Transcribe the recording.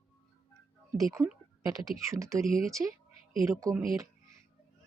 দেখুন ব্যাটারটি কি সুন্দর তৈরি হয়ে গেছে। এরকম এর।